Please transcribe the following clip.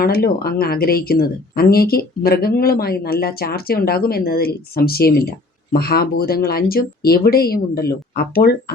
ആണല്ലോ അങ്ങ് ആഗ്രഹിക്കുന്നത്. അങ്ങേക്ക് മൃഗങ്ങളുമായി നല്ല ചാർച്ചയുണ്ടാകുമെന്നതിൽ സംശയമില്ല. മഹാഭൂതങ്ങൾ അഞ്ചും എവിടെയുമുണ്ടല്ലോ. അപ്പോൾ